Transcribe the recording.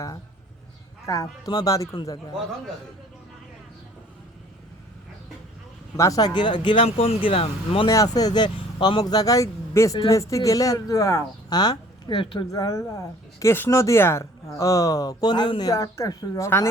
কার? তোমার বাড়ি কোন জায়গায়? বাসা গ্রাম কোন গ্রাম মনে আছে যে অমুক জায়গায় বেস্ট বেস্টি গেলে? হ্যাঁ, কৃষ্ণদিয়ার। ও, কোন ইউনিয়ন?